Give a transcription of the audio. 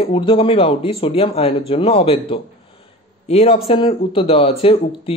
ঊর্ধ্বগামী বাহুটি sodium আয়নের জন্য অবেধ্য। এর অপশানের উত্তর দেওয়া আছে উক্তি।